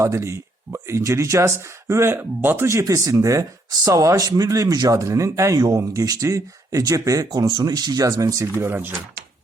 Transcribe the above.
Mücadeleyi inceleyeceğiz ve Batı cephesinde savaş, milli mücadelenin en yoğun geçtiği cephe konusunu işleyeceğiz benim sevgili öğrencilerim.